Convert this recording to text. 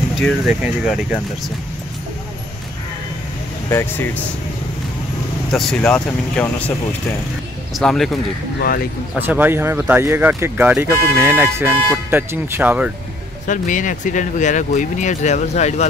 Interior देखें जी गाड़ी के अंदर से, बैक सीट्स। तफसीलात हम इनके ऑनर से पूछते हैं। अस्सलाम वालेकुम जी। वालेकुम। अच्छा भाई, हमें बताइएगा कि गाड़ी का कोई मेन एक्सीडेंट, कोई touching shower? Sir main accident वगैरह कोई भी नहीं है, ड्राइवर साइड वाला।